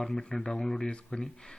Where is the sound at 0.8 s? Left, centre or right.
Left.